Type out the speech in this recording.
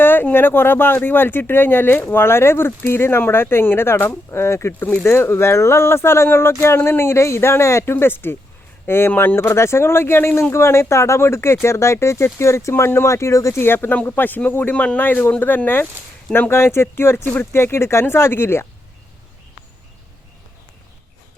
ഇങ്ങനെ കുറേ ഭാഗത്തേക്ക് വലിച്ചിട്ട് കഴിഞ്ഞാൽ വളരെ വൃത്തിയിൽ നമ്മുടെ തെങ്ങിന്റെ തടം കിട്ടും. ഇത് വെള്ളമുള്ള സ്ഥലങ്ങളിലൊക്കെ ആണെന്നുണ്ടെങ്കിൽ ഇതാണ് ഏറ്റവും ബെസ്റ്റ്. മണ്ണ് പ്രദേശങ്ങളിലൊക്കെ ആണെങ്കിൽ നിങ്ങൾക്ക് വേണമെങ്കിൽ തടം എടുക്കുക, ചെറുതായിട്ട് ചെത്തി ഉരച്ച് മണ്ണ് മാറ്റിയിടുകയൊക്കെ ചെയ്യാം. അപ്പം നമുക്ക് പശിമ കൂടി മണ്ണായതുകൊണ്ട് തന്നെ നമുക്കങ്ങനെ ചെത്തി ഉരച്ച് വൃത്തിയാക്കി എടുക്കാനും സാധിക്കില്ല.